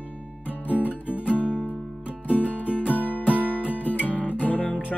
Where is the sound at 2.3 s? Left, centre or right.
Left.